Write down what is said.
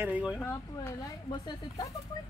Digo yo. Ah, por el aire. ¿Vos se tapa, pues?